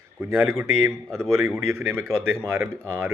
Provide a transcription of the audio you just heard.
കുഞ്ഞാലിക്കുട്ടിയെയും അതുപോലെ UDFിനെയും ഒക്കെ അദ്ദേഹം.